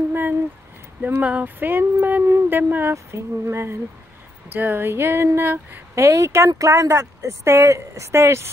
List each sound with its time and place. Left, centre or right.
0.1 s a sound: right
1.0 s speech: centre
2.2 s speech: right
5.9 s speech: right